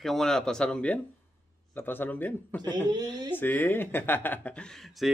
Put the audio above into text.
¿Cómo la pasaron bien? ¿La pasaron bien? Sí. Sí. Sí.